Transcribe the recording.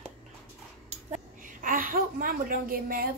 I hope Mama don't get mad.